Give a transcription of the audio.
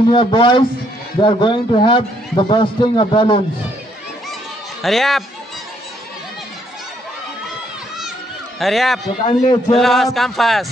Junior boys, they are going to have the bursting of balloons. Hurry up! Hurry up! So kindly cheer up. Come fast.